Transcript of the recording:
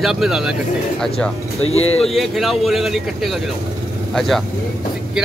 पंजाब में ज़्यादा कट्टे। अच्छा, तो ये खिलाओ बोलेगा नहीं, कट्टे का खिलाओ। अच्छा।